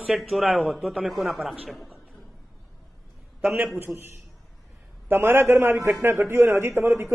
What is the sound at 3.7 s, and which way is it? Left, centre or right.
A man's voice, right.